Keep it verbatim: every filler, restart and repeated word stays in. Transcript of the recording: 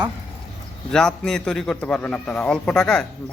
জাত নিয়ে তৈরি করতে পারবেন আপনারা অল্প টাকায়।